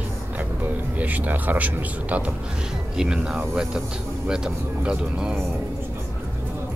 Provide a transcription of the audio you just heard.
Как бы, я считаю, хорошим результатом именно в этом году. Но.